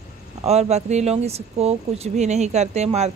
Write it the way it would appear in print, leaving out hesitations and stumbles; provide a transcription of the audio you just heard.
और बकरी लोग इसको कुछ भी नहीं करते, मारते।